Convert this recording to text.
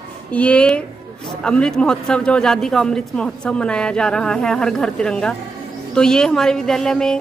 ये अमृत महोत्सव, जो आज़ादी का अमृत महोत्सव मनाया जा रहा है, हर घर तिरंगा, तो ये हमारे विद्यालय में।